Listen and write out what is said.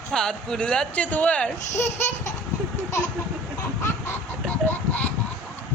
হাত পুড়ে যাচ্ছে তোমার।